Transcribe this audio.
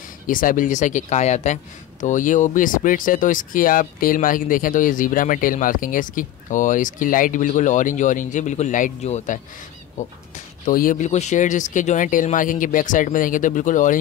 ईसाबिल जैसा कि कहा जाता है। तो ये वो भी स्प्लिट्स है। तो इसकी आप टेल मार्किंग देखें तो ये ज़ीब्रा में टेल मार्किंग है इसकी, और इसकी लाइट बिल्कुल ऑरेंज ऑरेंज है, बिल्कुल लाइट जो होता है। तो ये बिल्कुल शेड्स इसके जो हैं टेल मार्किंग की बैक साइड में देखें तो बिल्कुल ऑरेंज।